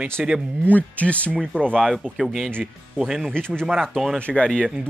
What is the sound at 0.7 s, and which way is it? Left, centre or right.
Speech, left.